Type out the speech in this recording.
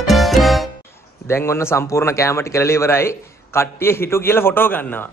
දැන් ඔන්න සම්පූර්ණ කෑම ටික එලලා ඉවරයි. කට්ටිය හිටු කියලා ෆොටෝ ගන්නවා.